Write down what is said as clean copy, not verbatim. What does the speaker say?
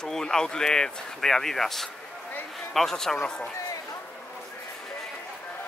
Un outlet de Adidas. Vamos a echar un ojo.